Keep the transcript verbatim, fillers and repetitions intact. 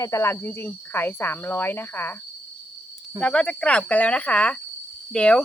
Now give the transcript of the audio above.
ในตลาดจริงๆ ขายสามร้อยนะคะ เราก็จะกลับกันแล้วนะคะ เดี๋ยว